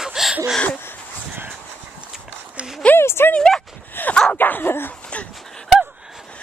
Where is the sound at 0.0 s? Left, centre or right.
Centre.